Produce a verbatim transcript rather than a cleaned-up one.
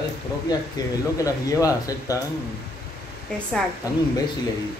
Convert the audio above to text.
Propias, que es lo que las lleva a ser tan, Exacto. tan imbéciles.